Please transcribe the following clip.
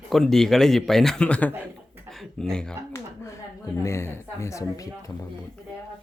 คนดีก็เลยสิไปนำ นี่ครับ คุณแม่ แม่สมพิษคำพบุตร แสดงว่า